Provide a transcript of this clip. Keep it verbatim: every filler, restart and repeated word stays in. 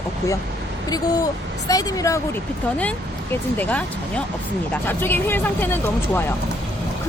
없고요. 그리고 사이드미러하고 리피터는 깨진 데가 전혀 없습니다. 자, 앞쪽에 휠 상태는 너무 좋아요.